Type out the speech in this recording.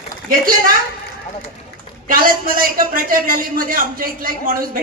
घेतले ना? कालच मला एका प्रचार रॅलीमध्ये आमच्या इथला एक माणूस.